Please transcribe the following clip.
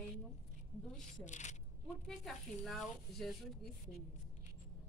Reino dos céus. Por que que afinal Jesus disse isso?